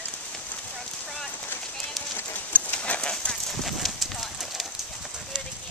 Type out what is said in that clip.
From trot to canter, back to trot. Yeah, so do it again.